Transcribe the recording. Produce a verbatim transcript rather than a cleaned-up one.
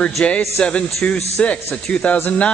J seven two six, a two thousand nine.